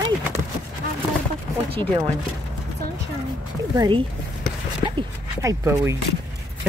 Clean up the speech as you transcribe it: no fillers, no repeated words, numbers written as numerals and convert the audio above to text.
Hey. What you doing? Sunshine. Hey, buddy. Hey. Hey, Bowie.